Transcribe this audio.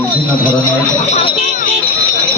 বিভিন্ন ধরনের।